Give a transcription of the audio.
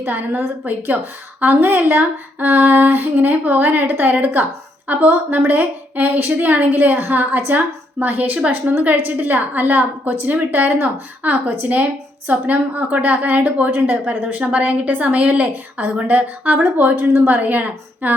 താനെന്നത് പൊയ്ക്കോ. അങ്ങനെയെല്ലാം ഇങ്ങനെ പോകാനായിട്ട് തയ്യാറെടുക്കാം. അപ്പോൾ നമ്മുടെ ഇഷിതയാണെങ്കിൽ അച്ഛാ മഹേഷ് ഭക്ഷണമൊന്നും കഴിച്ചിട്ടില്ല. അല്ല കൊച്ചിനെ വിട്ടായിരുന്നോ? ആ കൊച്ചിനെ സ്വപ്നം കൊണ്ടാക്കാനായിട്ട് പോയിട്ടുണ്ട്. പരദൂഷണം പറയാൻ കിട്ടിയ സമയമല്ലേ, അതുകൊണ്ട് അവൾ പോയിട്ടുണ്ടെന്നും പറയുകയാണ്.